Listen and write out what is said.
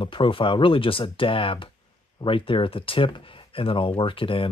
The profile, really just a dab right there at the tip, and then I'll work it in.